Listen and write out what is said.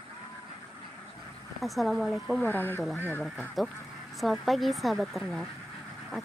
Assalamualaikum warahmatullahi wabarakatuh. Selamat pagi sahabat ternak.